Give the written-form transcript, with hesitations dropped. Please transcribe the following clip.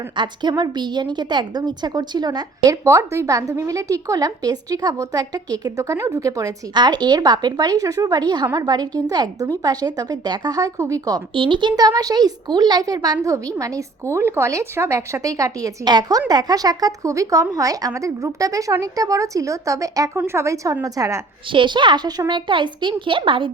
আজকে আমার বিরিয়ানি খেতে একদম ইচ্ছা করছিল না। এরপর দুই বান্ধবী মিলে ঠিক করলাম পেস্ট্রি খাবো, তো একটা কেকের দোকানেও ঢুকে পড়েছি। আর এর বাপের বাড়ি শ্বশুর বাড়ি আমার বাড়ির কিন্তু একদমই পাশে, তবে দেখা হয় খুবই কম। ইনি কিন্তু আমার সেই স্কুল লাইফের বান্ধবী, মানে স্কুল কলেজ সব একসাথেই কাটিয়েছি। এখন দেখা সাক্ষাৎ খুবই কম হয়। আমাদের গ্রুপটা বেশ অনেকটা বড় ছিল, তবে এখন সবাই ছন্ন ছাড়া। শেষে আসার সময় একটা আইসক্রিম খেয়ে বাড়ির।